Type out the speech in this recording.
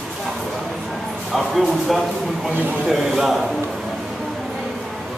Apre wout la, tout moun konnen gon tèren la.